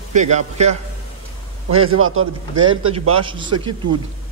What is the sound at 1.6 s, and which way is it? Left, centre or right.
A man's voice, right.